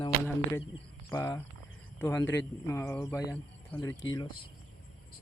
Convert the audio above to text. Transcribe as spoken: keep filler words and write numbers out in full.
Ng one hundred pa two hundred mga kababayan, two hundred kilos.